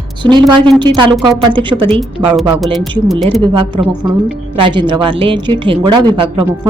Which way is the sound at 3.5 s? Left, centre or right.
Centre.